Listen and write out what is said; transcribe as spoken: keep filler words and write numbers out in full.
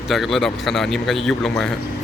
จากระดับขนาดนี้มันก็จะยุบลงมาฮะ